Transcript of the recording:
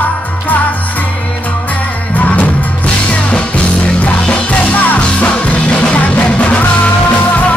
같이 노래하. 지금 이 순간 내 마음속에.